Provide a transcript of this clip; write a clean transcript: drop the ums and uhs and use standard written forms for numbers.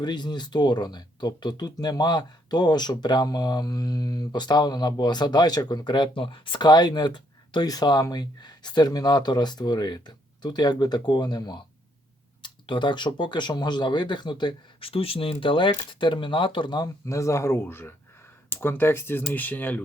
В різні сторони. Тобто тут нема того, що прям поставлена була задача конкретно Skynet той самий з Термінатора створити. Тут якби такого нема. То так що поки що можна видихнути, штучний інтелект, Термінатор нам не загрожує в контексті знищення людства.